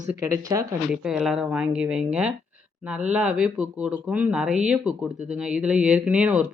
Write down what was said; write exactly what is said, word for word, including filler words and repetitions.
கிடைச்சா கண்டிப்பாக எல்லோரும் வாங்கி வைங்க. நல்லாவே பூ கொடுக்கும். நிறைய பூ கொடுத்ததுங்க. இதில் ஏற்கனவே நான் ஒரு.